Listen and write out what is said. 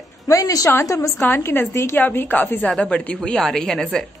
वहीं निशांत और मुस्कान की नजदीकियां भी काफी ज्यादा बढ़ती हुई आ रही है नजर।